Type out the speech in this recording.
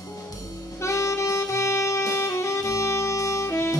(no speech)